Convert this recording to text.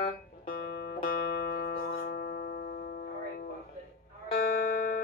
Just do it. I already bought.